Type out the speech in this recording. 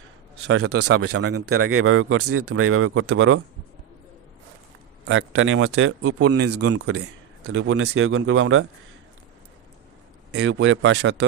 626। আমরা কিন্তু এর আগে এভাবে করছি, তোমরা এভাবে করতে পারো। আর একটা নিয়ম হচ্ছে উপর নিচ গুণ করে। তাহলে উপর নিচ কীভাবে গুণ করবো আমরা? এই উপরে 500।